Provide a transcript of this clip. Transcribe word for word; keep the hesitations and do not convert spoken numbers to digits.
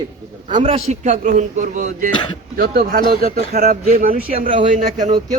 আমরা শিক্ষা গ্রহণ করব যে যত ভালো যত খারাপ যে মানুষই আমরা হই না কেন, কেউ।